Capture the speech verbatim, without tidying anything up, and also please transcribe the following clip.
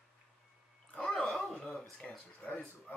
I don't know. I don't know if it's cancerous. I used to, I